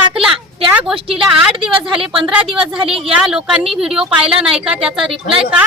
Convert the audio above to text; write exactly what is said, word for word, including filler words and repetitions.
टाकला, त्या गोष्टीला आठ दिवस झाले, पंधरा दिवस झाले, या लोकांनी व्हिडिओ पाहिला नाही का? त्याचा रिप्लाय का?